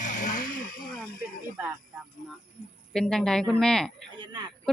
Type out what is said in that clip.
เป็นวิบากกรรมเนาะ เป็นจังใดคุณแม่ พญานาค